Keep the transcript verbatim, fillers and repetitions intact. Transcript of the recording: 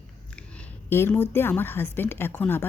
এর মধ্যে আমার হাজব্যান্ড এখন আবার।